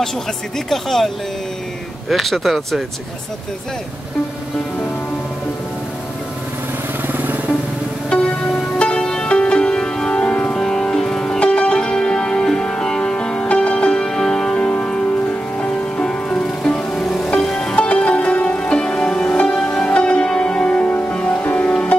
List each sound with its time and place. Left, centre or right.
0.7 s speech: centre
7.1 s vehicle: right
8.1 s music: centre
10.6 s music: centre
17.8 s music: left